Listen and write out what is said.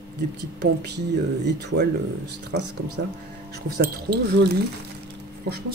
Des petites pampilles étoiles strass comme ça. Je trouve ça trop joli. Franchement,